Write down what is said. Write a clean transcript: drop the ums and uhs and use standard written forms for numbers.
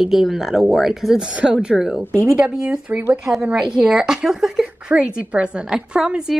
Gave him that award because it's so true. BBW 3 Wick Heaven right here. I look like a crazy person. I promise you.